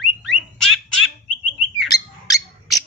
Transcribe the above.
(no speech)